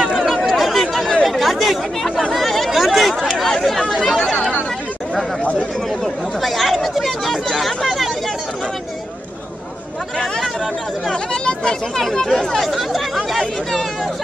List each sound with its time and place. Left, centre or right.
0.0 s chatter: centre
5.4 s chatter: left
6.4 s chatter: centre
12.0 s speech: centre